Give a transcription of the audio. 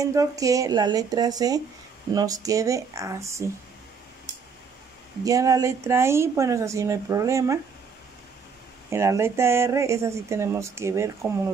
Que la letra C nos quede así. Ya la letra I, bueno, es así, no hay problema. En la letra R, es así, tenemos que ver cómo.